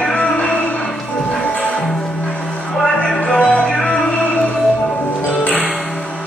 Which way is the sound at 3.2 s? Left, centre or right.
Left.